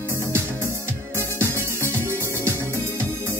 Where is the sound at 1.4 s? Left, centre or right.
Right.